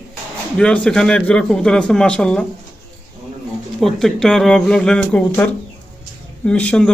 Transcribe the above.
Viewers, এখানে এক জোড়া কবুতর আছে মাশাআল্লাহ, প্রত্যেকটা র ব্লাড লাইনের কবুতর নিঃসন্দেহে।